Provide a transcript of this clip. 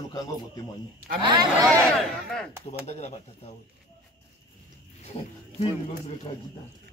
Lukango kotémoigne. Tobandaki na batata oyo. Ti lelo kaka.